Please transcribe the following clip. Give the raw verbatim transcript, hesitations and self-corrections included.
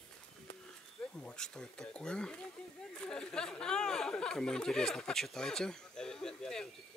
Вот что это такое. Кому интересно, почитайте.